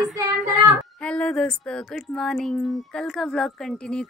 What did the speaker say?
Hello दोस्तों, good morning. कल का व्लॉग कंटिन्यू।